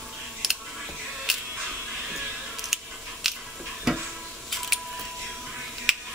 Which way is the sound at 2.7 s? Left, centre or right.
Centre.